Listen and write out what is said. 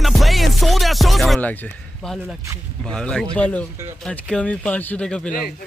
কেমন লাগছে? ভালো লাগছে। ভালো লাগছে। খুব ভালো। আজকে আমি 500 টাকা পেলাম।